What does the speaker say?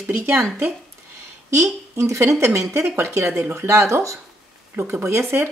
Brillante, y indiferentemente de cualquiera de los lados, lo que voy a hacer